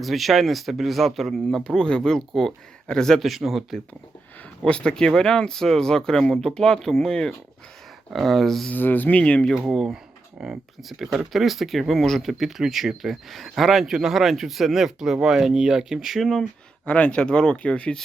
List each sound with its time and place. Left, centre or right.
0.0 s speech: centre
3.2 s speech: centre
4.6 s speech: centre
8.1 s speech: centre
8.7 s speech: left
9.1 s speech: left
10.4 s speech: centre
16.8 s speech: left